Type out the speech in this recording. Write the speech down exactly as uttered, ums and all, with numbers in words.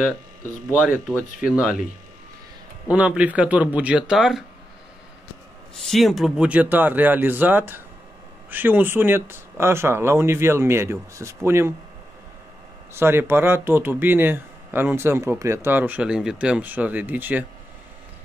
Zboare toți finalii. Un amplificator bugetar, simplu bugetar realizat și un sunet așa, la un nivel mediu, să spunem. S-a reparat totul bine, anunțăm proprietarul și îl invităm să-l ridice.